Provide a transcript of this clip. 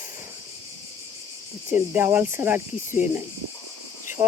বুঝছেন, দেওয়াল ছাড়া আর কিছুই নাই।